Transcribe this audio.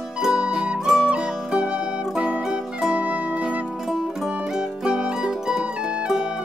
(no speech)